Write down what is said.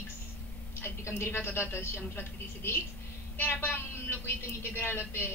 X, adică am derivat odată și am aflat cât este dx, iar apoi am înlocuit în integrală pe